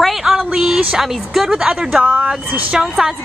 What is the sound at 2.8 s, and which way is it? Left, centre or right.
Speech, centre.